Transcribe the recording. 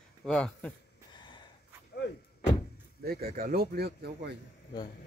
Vâng. Đấy, kể cả lốp liếc cháu quay. Vâng.